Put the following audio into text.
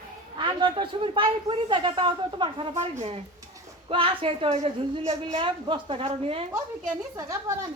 আঙ্গর তো সুবির পাই পুরি জায়গা, তাও তো তোমার ছাড়া পারি না। কো আসে তো ওই যে ঝুলঝুলে গুলে বস্তা কারণে। কফি কে নিছে গা পরানি।